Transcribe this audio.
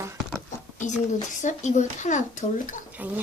이 정도 됐어? 이거 하나 더 올릴까? 아니야.